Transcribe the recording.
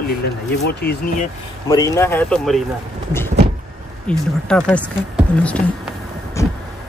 Linen है, ये वो चीज़ नहीं है, मरीना है तो मरीना है। जी। ये दुपट्टा आता है इसका।